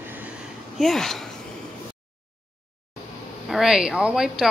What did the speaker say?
Yeah. All right, all wiped